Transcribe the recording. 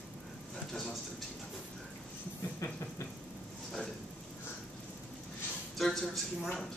That Ostentina. So I did. Third service came around.